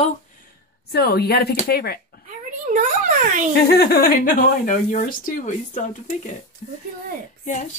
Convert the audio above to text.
So you got to pick a favorite. I already know mine. I know yours too, but you still have to pick it. Look at lips. Yeah,